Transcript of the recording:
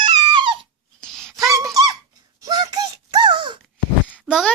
판다 먹을 거. 먹을.